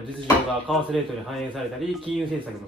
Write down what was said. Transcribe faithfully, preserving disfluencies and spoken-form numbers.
実情が為替レートに反映されたり、金融政策の